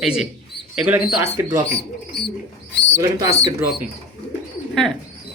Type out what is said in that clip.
এই যে এগুলো কিন্তু আজকে ড্রপিং, এগুলো কিন্তু আজকে ড্রপিং। হ্যাঁ।